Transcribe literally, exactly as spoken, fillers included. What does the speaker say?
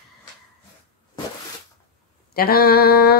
Ta-da!